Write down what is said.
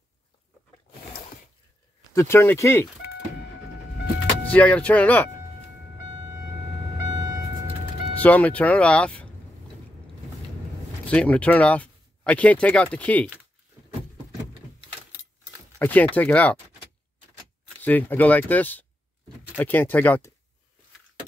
To turn the key. See, I got to turn it up. So I'm going to turn it off. See, I'm going to turn it off. I can't take out the key. I can't take it out. See, I go like this. I can't take out.